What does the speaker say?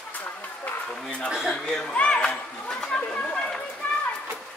Komwi na premier me kak.